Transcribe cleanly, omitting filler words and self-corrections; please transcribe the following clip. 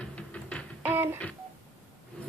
And.